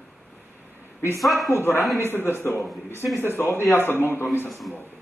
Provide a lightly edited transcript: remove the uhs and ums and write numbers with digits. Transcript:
Vi svatko u dvorani mislite da ste ovdje. Vi svi mislite da ste ovdje, ja sad momentalno mislim da sam ovdje.